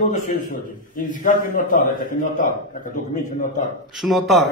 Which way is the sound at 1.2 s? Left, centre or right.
Left.